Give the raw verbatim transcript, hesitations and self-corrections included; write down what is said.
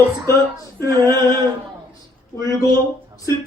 없을까? 에, 울고 슬.